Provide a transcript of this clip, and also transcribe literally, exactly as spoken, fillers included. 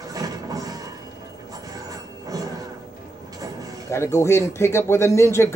Gotta go ahead and pick up where the ninja